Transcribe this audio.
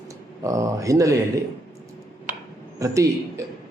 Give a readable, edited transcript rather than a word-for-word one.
ಹಿನ್ನೆಲೆಯಲ್ಲಿ ಪ್ರತಿ